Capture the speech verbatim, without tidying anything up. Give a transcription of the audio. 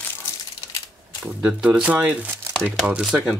Put that to the side, take out the second.